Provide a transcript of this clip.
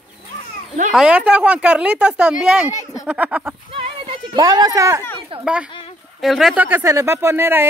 Allá está Juan Carlitos también. Vamos a... Va. El reto que se les va a poner a